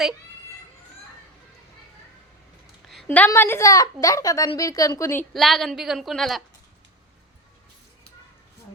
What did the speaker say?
दमाने जा, धडकात आणि बिडकन कुणी लागन बिगन कुणाला.